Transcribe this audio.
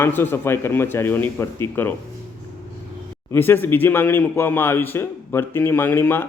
500 સફાઈ કર્મચારીઓની ભરતી કરો. વિશેષ બીજી માંગણી મૂકવામાં આવી છે. ભરતીની માંગણીમાં.